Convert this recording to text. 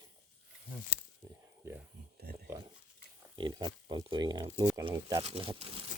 เดี๋ยวก่อน นี่นะครับความสวยงามนู่นกำลังจัดนะครับ